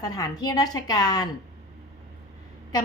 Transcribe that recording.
สถานที่ราชการ